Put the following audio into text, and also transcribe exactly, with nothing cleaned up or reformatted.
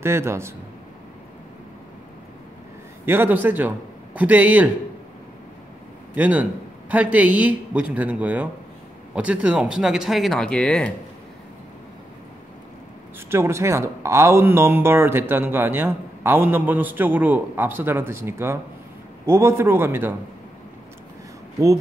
대 다수. 얘가 더 세죠. 구 대 일. 얘는 팔 대 이 뭐쯤 되는 거예요. 어쨌든 엄청나게 차이가 나게 수적으로 차이 나도 outnumber 됐다는 거 아니야? outnumber는 수적으로 앞서다라는 뜻이니까. overthrow 갑니다.